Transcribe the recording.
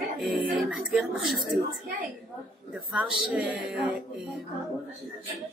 מאתגרת מחשבתית. דבר.